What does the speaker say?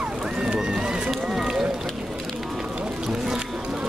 Горно.